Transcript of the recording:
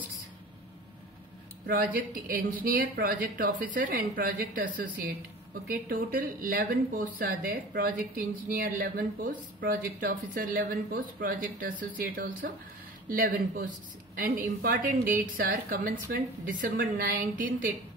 Project engineer, project officer and project associate. Okay, total 11 posts are there. Project engineer 11 posts, project officer 11 posts, project associate also 11 posts. And important dates are commencement December 19th,